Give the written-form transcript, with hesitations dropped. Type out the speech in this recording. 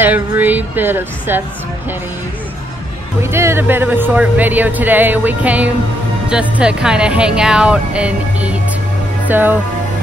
Every bit of Seth's pennies. We did a bit of a short video today. We came just to kind of hang out and eat. So.